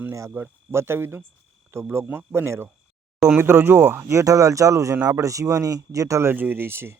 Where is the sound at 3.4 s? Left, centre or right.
Right.